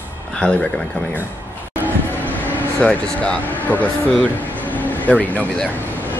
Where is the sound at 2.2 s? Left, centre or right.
Centre.